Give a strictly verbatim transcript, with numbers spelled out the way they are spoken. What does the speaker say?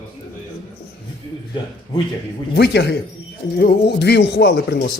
Да, витяги, витяги. Витяги, у- дві ухвали приносили.